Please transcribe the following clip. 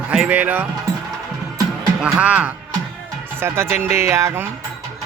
హైవేలో మహా శతచండీ యాగం.